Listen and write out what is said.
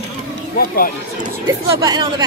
What button? This little button on the back.